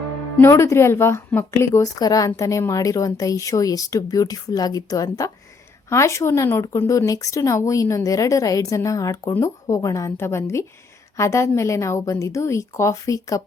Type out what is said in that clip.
ನೋಡಿದ್ರಿ ಅಲ್ವಾ, ಮಕ್ಕಳಿಗೋಸ್ಕರ ಅಂತಲೇ ಮಾಡಿರುವಂಥ ಈ ಶೋ ಎಷ್ಟು ಬ್ಯೂಟಿಫುಲ್ ಆಗಿತ್ತು ಅಂತ. ಆ ಶೋನ ನೋಡಿಕೊಂಡು ನೆಕ್ಸ್ಟ್ ನಾವು ಇನ್ನೊಂದೆರಡು ರೈಡ್ಸನ್ನು ಆಡಿಕೊಂಡು ಹೋಗೋಣ ಅಂತ ಬಂದ್ವಿ. ಅದಾದಮೇಲೆ ನಾವು ಬಂದಿದ್ದು ಈ ಕಾಫಿ ಕಪ್.